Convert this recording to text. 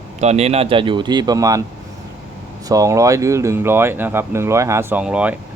ตอนนี้น่าจะอยู่ที่ประมาณ 200 หรือ 100 นะครับ 100 หา 200